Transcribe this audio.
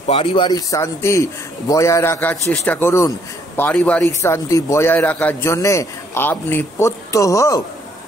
পারিবারিক শান্তি বজায় রাখার চেষ্টা করুন। পারিবারিক শান্তি বজায় রাখার জন্যে আপনি প্রত্যহ।